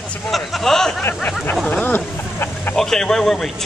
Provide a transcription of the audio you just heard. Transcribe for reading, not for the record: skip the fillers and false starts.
Huh? Okay, where were we?